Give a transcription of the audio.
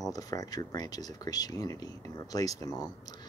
All the fractured branches of Christianity and replace them all.